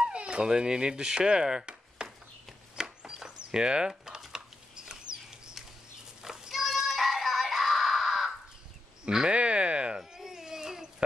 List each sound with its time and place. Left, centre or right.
0.0 s a sound: right
0.5 s speech: centre
2.7 s wood: right
4.3 s a sound: right
6.2 s child singing: centre
6.6 s music: centre
9.1 s speech: centre
9.4 s speech: right
9.9 s baby cry: centre